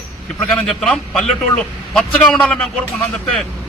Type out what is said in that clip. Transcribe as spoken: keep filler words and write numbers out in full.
ఇప్పటికైనా చెప్తున్నాం, పల్లెటూళ్ళు పచ్చగా ఉండాలని మేము కోరుకుంటున్నాం చెప్తే.